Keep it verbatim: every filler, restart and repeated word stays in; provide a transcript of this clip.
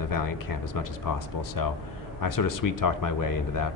The Valiant camp as much as possible. So I sort of sweet-talked my way into that.